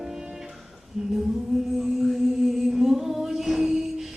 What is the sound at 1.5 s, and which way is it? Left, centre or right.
Music, centre.